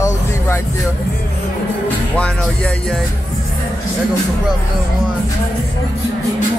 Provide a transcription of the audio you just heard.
OG right there. Wino, yeah, yeah. There go Corrupt little one.